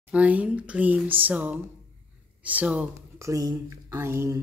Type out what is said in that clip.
Aim Kleem So, So Kleem Aim.